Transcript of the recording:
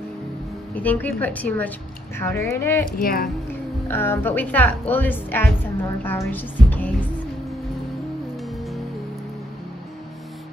We think we put too much powder in it. Yeah. But we thought we'll just add some more flowers just in case.